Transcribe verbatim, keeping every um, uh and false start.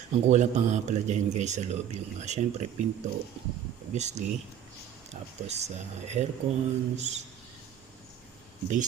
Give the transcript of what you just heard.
Ang kulang pa nga pala dyan guys sa loob yung uh, syempre pinto, obviously. Tapos uh, aircons,.